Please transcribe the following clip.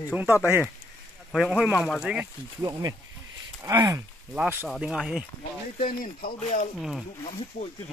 Sung ta ta hi. Hoi hoi mama jing e. Ti thu ong min. Last a ding ahi. Nei te nin thal be a lut ngam hi poi.